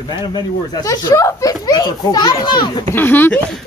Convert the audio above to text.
Man of many words, that's for sure. The truth is being That's our quote here on the studio.